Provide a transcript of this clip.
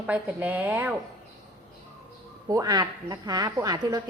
ไปเสร็จแล้ว ปูอัดนะคะ ปูอัดที่เรา